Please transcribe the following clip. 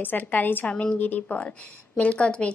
સરકારી જામીનગીરી પર મિલકત.